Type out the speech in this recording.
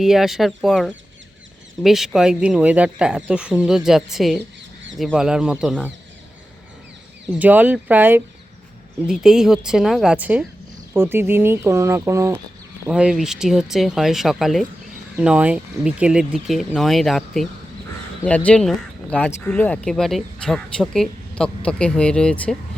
দিয়ে আসার পর বেশ কয়েকদিন ওয়েদারটা এত সুন্দর যাচ্ছে যে বলার মতো না। জল প্রায় দিতেই হচ্ছে না গাছে, প্রতিদিনই কোনো না কোনোভাবে বৃষ্টি হচ্ছে, হয় সকালে, নয় বিকেলের দিকে, নয় রাতে, যার জন্য গাছগুলো একেবারে ঝকঝকে তকতকে হয়ে রয়েছে।